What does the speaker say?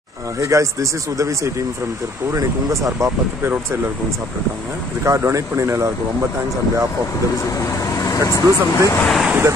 Hey guys, this is Udhavi Sei team from Tiruppur. இன்னைக்கு உங்கள் சார்பாக 10 பேர் ரோட் சைடில் இருக்கவங்க சாப்பிட்ருக்காங்க. இதுக்காக டொனேட் பண்ணி எல்லாருக்கும் ரொம்ப thanks on behalf of Udhavi Sei team. Let's do something.